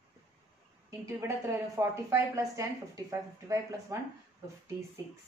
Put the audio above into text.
Into ഇവിടെ എത്ര വരും? 45 plus 10, 55, 55 plus 1, 56.